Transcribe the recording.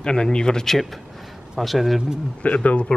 And then you've got a chip. Like I said, there's a bit of build-up.